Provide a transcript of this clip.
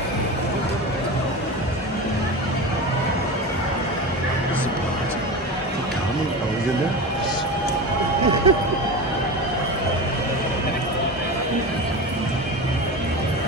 This is a part for calming all your nerves.